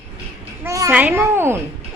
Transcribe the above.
Simon.